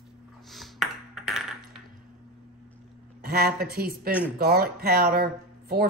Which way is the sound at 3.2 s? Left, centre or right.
Right.